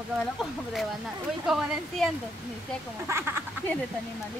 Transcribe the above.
Que me lo pobre banana. Uy, cómo no entiendo. Ni sé cómo tiene este animalito.